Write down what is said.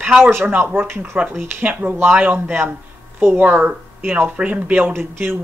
Powers are not working correctly. He can't rely on them for, you know, for him to be able to do